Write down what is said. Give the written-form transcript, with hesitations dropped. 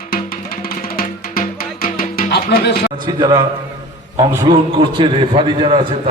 আপনাদের আছি যারা অংশগ্রহণ করছে, রেফারি যারা আছে।